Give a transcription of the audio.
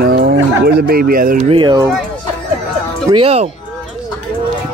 No, where's the baby at? There's Rio. Rio!